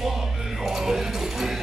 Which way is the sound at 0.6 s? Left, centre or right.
Centre.